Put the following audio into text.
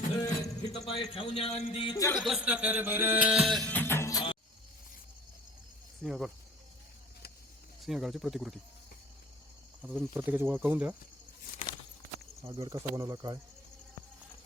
हित पाय ठेवण्या अंदी चार दोस्त कर बर. सिंहगड, सिंहगडाची प्रतिकृती. आता तुम्ही प्रत्येकाची ओळख करून द्या. हा गड कसा बनवला काय.